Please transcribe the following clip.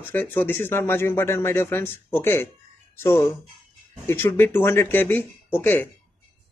So this is not much important, my dear friends. Okay, so it should be 200 KB. Okay.